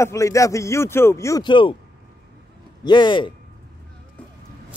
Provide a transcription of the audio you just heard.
Definitely, definitely. YouTube, YouTube. Yeah.